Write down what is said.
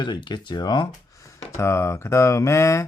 있겠지요. 자, 그 다음에.